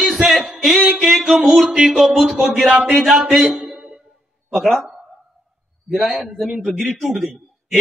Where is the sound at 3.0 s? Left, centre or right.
Centre.